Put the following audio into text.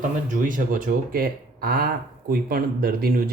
તમે જોઈ શકો છો કે આ કોઈ પણ દર્દીનું.